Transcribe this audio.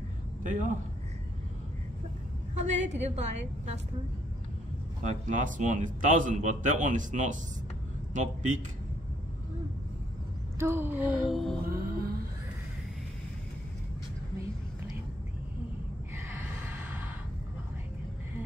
They are. How many did you buy last time? Like last one is 1,000, but that one is not big. Oh. Amazing, plenty. Oh my goodness.